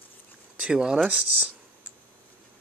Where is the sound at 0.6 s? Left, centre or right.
Centre.